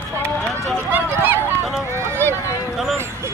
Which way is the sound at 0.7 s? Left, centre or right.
Right.